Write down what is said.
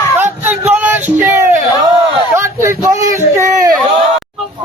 Kartik গণেশকে, Kartik গণেশকে।